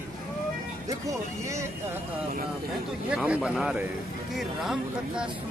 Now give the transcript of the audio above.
देखो ये मैं तो ये हम बना रहे हैं कि राम कथा।